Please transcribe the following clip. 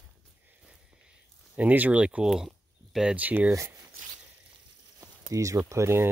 And these are really cool beds here. These were put in.